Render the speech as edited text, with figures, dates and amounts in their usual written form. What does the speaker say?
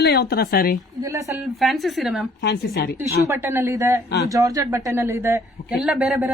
ಯಾವ ತರ ಸ್ಯಾರಿ? ಇದೆಲ್ಲ ಸ್ವಲ್ಪ ಫ್ಯಾನ್ಸಿ ಸೀರೆ ma'am. Fancy sari. Tissue ಬಟ್ಟೆನಲ್ಲಿ ಇದೆ, ಇದು ಜಾರ್ಜೆಟ್ ಬಟ್ಟೆನಲ್ಲಿ ಇದೆ, ಎಲ್ಲ ಬೇರೆ ಬೇರೆ.